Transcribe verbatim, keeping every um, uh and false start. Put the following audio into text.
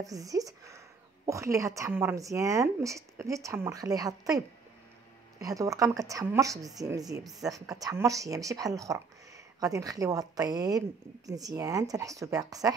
في الزيت وخليها تحمر مزيان، ماشي ماشي تحمر، خليها طيب. هاد الورقة ما كتحمرش مزيان بزاف، ما كتحمرش هي ماشي بحال الأخرى. غادي نخليوها طيب مزيان تنحسوا بها قصح.